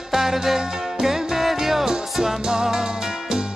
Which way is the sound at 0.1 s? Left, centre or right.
Centre.